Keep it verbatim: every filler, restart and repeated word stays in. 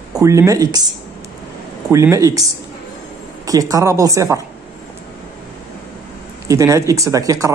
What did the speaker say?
كل ما x كل ما x كيقرب لصفر، إذا هاد x هذا كيقرب.